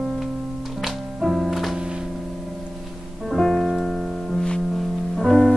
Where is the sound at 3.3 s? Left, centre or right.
Centre.